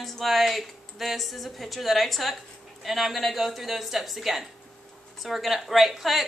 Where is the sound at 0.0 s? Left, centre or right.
Centre.